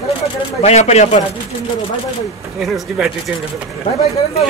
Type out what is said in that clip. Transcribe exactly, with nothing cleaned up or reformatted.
भाई यहाँ पर यहाँ पर। उसकी बैटरी चेंज करो। भाई भाई करण भाई।